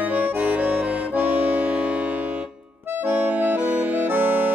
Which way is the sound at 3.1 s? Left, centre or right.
Right.